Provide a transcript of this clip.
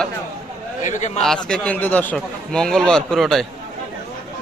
আজকে কিন্তু দর্শক মঙ্গলবার পুরোটাই।